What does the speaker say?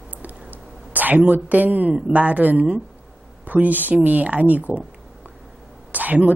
잘못된 말은 본심이 아니고 잘못.